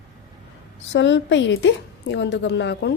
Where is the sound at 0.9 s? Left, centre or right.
Left.